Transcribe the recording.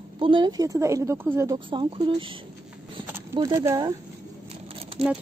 Bunların fiyatı da 59 lira 90 kuruş. Burada da